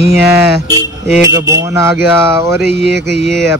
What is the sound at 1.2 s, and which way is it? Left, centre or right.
Speech, centre.